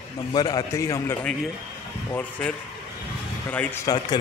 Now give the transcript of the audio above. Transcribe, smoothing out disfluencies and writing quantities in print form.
Number आते ही हम लगाएंगे और फिर राइड स्टार्ट करेंगे।